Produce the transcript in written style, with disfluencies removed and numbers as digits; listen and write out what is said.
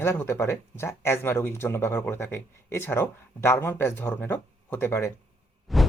হতে পারে, যা অ্যাজমা রোগীর জন্য ব্যবহার করে থাকে। এছাড়াও ডার্মাল প্যাচ ধরনেরও হতে পারে।